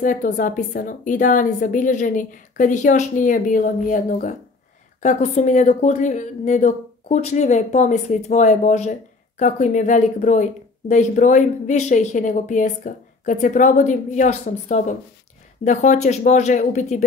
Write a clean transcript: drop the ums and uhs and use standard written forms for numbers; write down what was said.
Sve to zapisano i dani zabilježeni kad ih još nije bilo ni jednoga. Kako su mi nedokučljive pomisli tvoje, Bože, kako im je velik broj, da ih brojim, više ih je nego pijeska. Kad se probudim, još sam s tobom. Da hoćeš, Bože, ubiti.